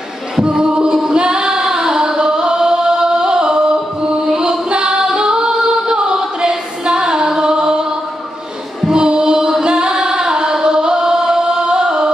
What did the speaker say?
Пукнало, пукнало, лудо треснало. Пукнало,